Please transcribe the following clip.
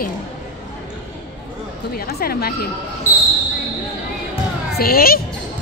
Kobe, lakas na mahi. See?